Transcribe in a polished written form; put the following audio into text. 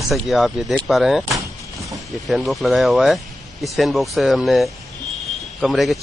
जैसा कि आप ये देख पा रहे हैं, ये फैन बॉक्स लगाया हुआ है। इस फैन बॉक्स से हमने कमरे के